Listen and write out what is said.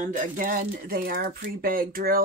And again, they are pre-bag drilled.